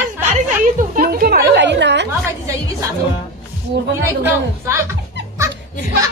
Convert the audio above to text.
मारै जायो? नोंथ' मारै जायोना? माबायदि जायो बे जाथ'। जा।